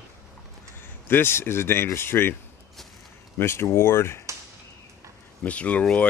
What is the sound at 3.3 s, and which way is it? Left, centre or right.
Speech, left.